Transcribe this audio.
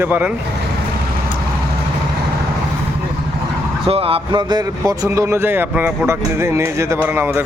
পারেন। সো আপনাদের পছন্দ অনুযায়ী আপনারা প্রোডাক্ট নিয়ে যেতে পারেন আমাদের।